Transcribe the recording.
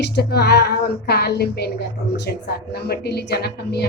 ಇಷ್ಟು ಒಂದು ಕಾಲು ನಿಂಬೆಹಣ್ಣು ಗಾತ್ರ ಹುಣ್ಸೆಹಣ್ಣು ಸಾಕು. ನಮ್ಮ ಹಟ್ಟಿಲಿ ಜನ ಕಮ್ಮಿ.